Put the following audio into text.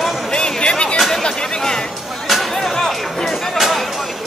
형님 개비기 된다, 개비기.